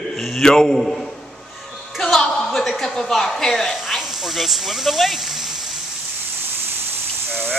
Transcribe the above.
Yo. Cool off with a cup of our parrot. Or go swim in the lake.